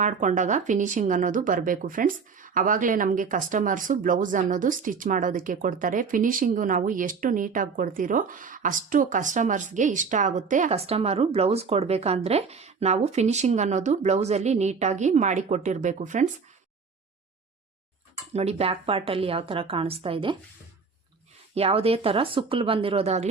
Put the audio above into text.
ಮಾಡಿಕೊಂಡಾಗ ಫಿನಿಶಿಂಗ್ ಅನ್ನೋದು ಬರಬೇಕು ಫ್ರೆಂಡ್ಸ್. ಆವಾಗಲೇ ನಮಗೆ ಕಸ್ಟಮರ್ಸು ಬ್ಲೌಸ್ ಅನ್ನೋದು ಸ್ಟಿಚ್ ಮಾಡೋದಕ್ಕೆ ಕೊಡ್ತಾರೆ. ಫಿನಿಶಿಂಗು ನಾವು ಎಷ್ಟು ನೀಟಾಗಿ ಕೊಡ್ತೀರೋ ಅಷ್ಟು ಕಸ್ಟಮರ್ಸ್ಗೆ ಇಷ್ಟ ಆಗುತ್ತೆ. ಕಸ್ಟಮರು ಬ್ಲೌಸ್ ಕೊಡಬೇಕಂದ್ರೆ ನಾವು ಫಿನಿಶಿಂಗ್ ಅನ್ನೋದು ಬ್ಲೌಸಲ್ಲಿ ನೀಟಾಗಿ ಮಾಡಿ ಕೊಟ್ಟಿರಬೇಕು ಫ್ರೆಂಡ್ಸ್. ನೋಡಿ, ಬ್ಯಾಕ್ ಪಾರ್ಟಲ್ಲಿ ಯಾವ ಥರ ಕಾಣಿಸ್ತಾ ಇದೆ. ಯಾವುದೇ ಥರ ಸುಕ್ಕಲು ಬಂದಿರೋದಾಗಲಿ.